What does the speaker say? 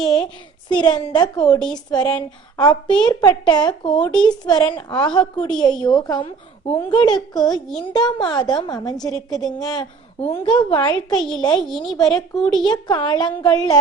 சிறந்த கோடீஸ்வரன். அப்பேற்பட்ட கோடீஸ்வரன் ஆகக்கூடிய யோகம் உங்களுக்கு இந்த மாதம் அமைஞ்சிருக்குதுங்க. உங்க வாழ்க்கையில இனி வரக்கூடிய காலங்கள்ல.